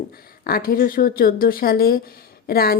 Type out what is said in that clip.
1814 সালে রানী।